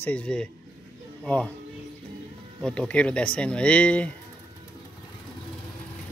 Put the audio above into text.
Vocês verem. Ó, motoqueiro descendo aí.